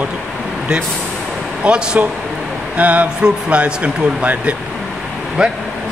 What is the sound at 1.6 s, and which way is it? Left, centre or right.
Speech, right.